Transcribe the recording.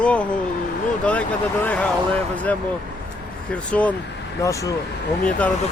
Дорогу, ну, далеко не далеко, але веземо в Херсон нашу гуманітарну.